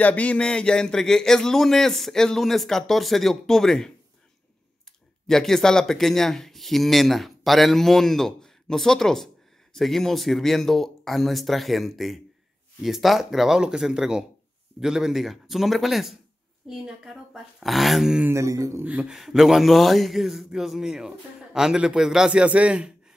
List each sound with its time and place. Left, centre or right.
0.0 s speech: centre
5.2 s speech: centre
18.3 s speech: right
18.9 s a man's voice: centre
19.1 s a man's voice: centre